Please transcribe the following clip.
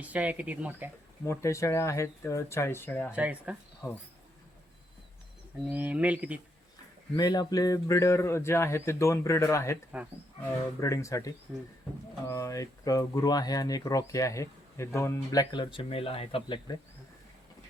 शेळ्या किती आहेत मोठ्या? मोठ्या शेळ्या आहेत, 40 शेळ्या आहेत. 40 का? हो. आणि मेल किती? मेल आपले ब्रिडर जे आहेत ते दोन ब्रिडर आहेत ब्रिडिंगसाठी. एक गुरु आहे आणि एक रॉकी आहे. हे दोन ब्लॅक कलरचे मेल आहेत आपल्याकडे.